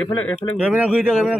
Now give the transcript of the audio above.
এইফালে, এইফালে। এইপিনে ঘূৰি দিয়ক, এইপিনে।